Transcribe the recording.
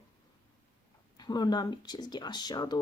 Buradan bir çizgi aşağı doğru.